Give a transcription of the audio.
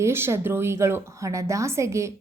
ದೇಶದ್ರೋಹಿಗಳು ಹಣದಾಸೆಗೆ.